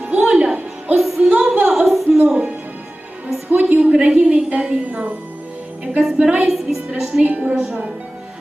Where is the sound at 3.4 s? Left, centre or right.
Right.